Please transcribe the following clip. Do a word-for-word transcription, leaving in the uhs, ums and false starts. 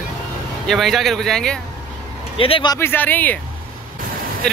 ये वहीं जाके रुक जाएंगे। ये देख वापस जा रही है ये।